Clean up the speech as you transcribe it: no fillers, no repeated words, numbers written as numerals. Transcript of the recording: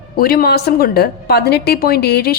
ഒരു മാസം കൊണ്ട് 18.7.